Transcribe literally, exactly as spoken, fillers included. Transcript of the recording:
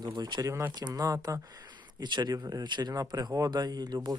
І чарівна кімната, і чарів, чарівна пригода, і любов.